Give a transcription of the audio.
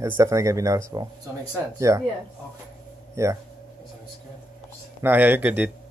It's definitely going to be noticeable. So it makes sense? Yeah. Yes. Okay. Yeah. I was scared. No, yeah, you're good, dude.